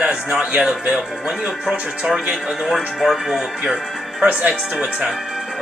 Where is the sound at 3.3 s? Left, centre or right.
Centre.